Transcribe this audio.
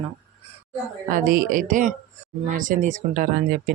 అది అయితే మెడిసిన్ తీసుకుంటారని చెప్పి.